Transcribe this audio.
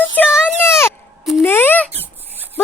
Tutuyor anne. Ne?